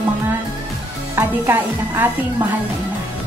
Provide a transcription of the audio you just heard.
Mga adikain ng ating mahal na ina.